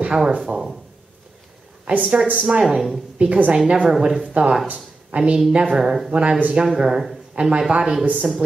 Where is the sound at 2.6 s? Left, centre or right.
Centre.